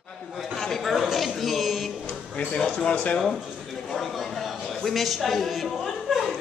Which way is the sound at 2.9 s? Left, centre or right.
Left.